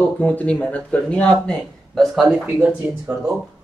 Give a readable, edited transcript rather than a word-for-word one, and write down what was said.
क्यों इतनी मेहनत करनी है आपने, बस खाली फिगर चेंज कर दो।